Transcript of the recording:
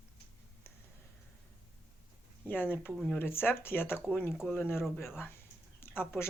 Я не помню рецепт, я такого ніколи не робила. А.